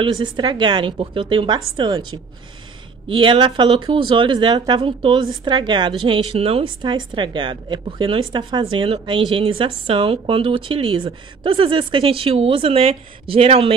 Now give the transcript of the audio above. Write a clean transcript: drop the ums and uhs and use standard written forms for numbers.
Estragarem, porque eu tenho bastante. E ela falou que os olhos dela estavam todos estragados. Gente, não está estragado. É porque não está fazendo a higienização quando utiliza. Todas as vezes que a gente usa, né? Geralmente.